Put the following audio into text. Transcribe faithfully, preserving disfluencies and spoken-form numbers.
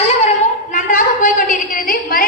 நல்ல வரமும் நன்றாக போய் கொண்டிருக்கிறது.